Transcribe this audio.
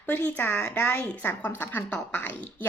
เพื่อที่จะได้สานความสัมพันธ์ต่อไป